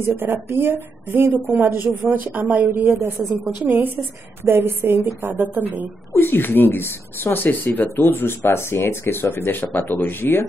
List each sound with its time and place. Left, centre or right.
0.0 s a woman's voice: right
2.7 s a woman's voice: right
3.2 s a woman's voice: right
3.6 s a woman's voice: right
6.1 s speech: left